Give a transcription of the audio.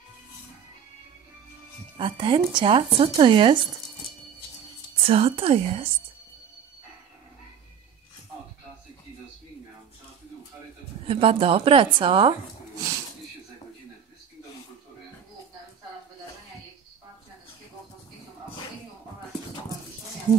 A tęcia, co to jest? Co to jest? Chyba dobre, co?